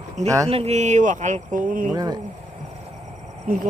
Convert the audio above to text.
Hindi Ha? Nagiwakal ko. Muna. Hindi.